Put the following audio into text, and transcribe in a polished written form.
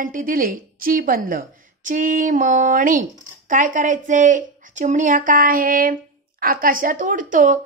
दिली, ची बनलं, चिमणी. काय करायचंय? चिमणी हा काय आहे? आकाशात उडतो.